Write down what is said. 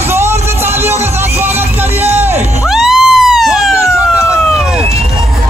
जोर से तालियों के साथ स्वागत करिए। छोटे छोटे बच्चे।